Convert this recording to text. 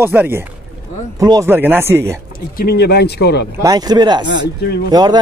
Ozlarga. Pul ozlarga, nasiyaga. 2000 ga bank chiqaradi. Bank qilib berasiz. Ha, 2000. Yordam.